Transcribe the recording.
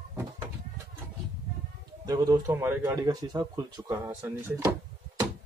देखो दोस्तों, हमारे गाड़ी का शीशा खुल चुका है आसानी से।